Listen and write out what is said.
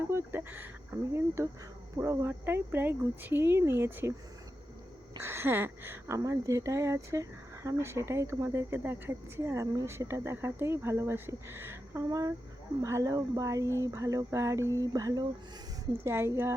করতে আমি কিন্তু পুরো ঘরটাই প্রায় গুছিয়েই নিয়েছি। হ্যাঁ, আমার যেটাই আছে আমি সেটাই তোমাদেরকে দেখাচ্ছি, আর আমি সেটা দেখাতেই ভালোবাসি। আমার ভালো বাড়ি, ভালো গাড়ি, ভালো জায়গা।